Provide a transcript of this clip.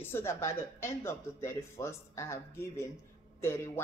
So that by the end of the 31st, I have given 31.